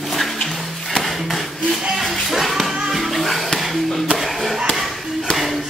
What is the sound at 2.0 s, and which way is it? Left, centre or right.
Music, centre.